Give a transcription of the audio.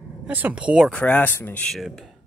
That's some poor craftsmanship.